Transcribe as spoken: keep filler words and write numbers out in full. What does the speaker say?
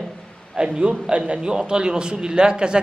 أن أن يعطى لرسول الله.